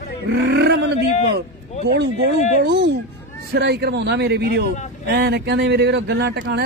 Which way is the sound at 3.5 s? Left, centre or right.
Right.